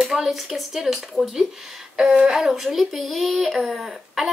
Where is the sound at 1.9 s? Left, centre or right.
Right.